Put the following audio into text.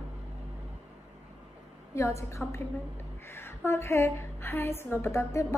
យកជា compliment។ Okay ហើយសំណួរបន្តទៀត។